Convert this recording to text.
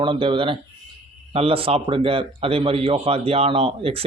கவனம் தேவை தானே. நல்லா சாப்பிடுங்க. அதே மாதிரி யோகா, தியானம், எக்ஸசைஸ்.